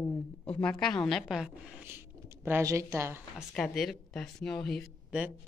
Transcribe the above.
O macarrão, né? Pra ajeitar as cadeiras, que tá assim horrível, né?